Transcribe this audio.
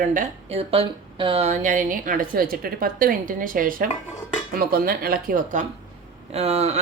ഉണ്ട്. ഇതിപ്പം ഞാനിനി അടച്ചു വെച്ചിട്ടൊരു 10 മിനിറ്റിന് ശേഷം നമുക്കൊന്ന് ഇളക്കി വെക്കാം.